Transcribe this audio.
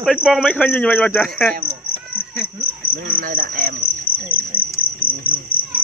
លេចបងមិនឃើញយ៉ាងម៉េចបាទចា នឹងនៅតែអែម។